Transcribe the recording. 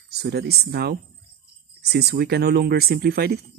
So that is now, since we can no longer simplify